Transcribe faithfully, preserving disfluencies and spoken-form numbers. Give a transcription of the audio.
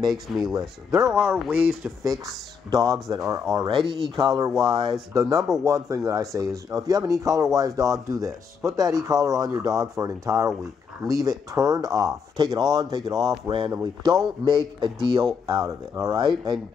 Makes me listen. There are ways to fix dogs that are already e-collar wise. The number one thing that I say is, if you have an e-collar wise dog, do this. Put that e-collar on your dog for an entire week. Leave it turned off. Take it on, take it off randomly. Don't make a deal out of it, all right? And